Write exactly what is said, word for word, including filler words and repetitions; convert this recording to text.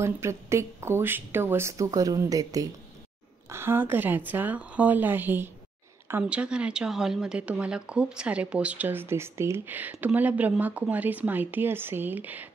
पण प्रत्येक गोष्ट वस्तू करून देते. हा घराचा हॉल आहे. आमच्या घराच्या हॉलमध्ये तुम्हाला खूप सारे पोस्टर्स दिसतील. तुम्हाला ब्रह्माकुमारीज माहिती असेल.